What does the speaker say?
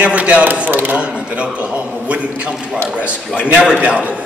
Never doubted for a moment that Oklahoma wouldn't come to our rescue. I never doubted that.